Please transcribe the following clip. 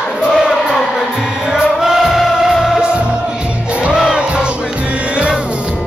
Companhia.